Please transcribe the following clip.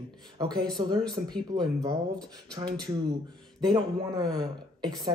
Okay, so there are some people involved trying to, they don't want to accept.